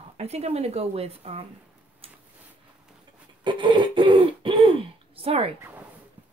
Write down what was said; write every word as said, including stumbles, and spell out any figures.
I think I'm gonna go with, um, sorry.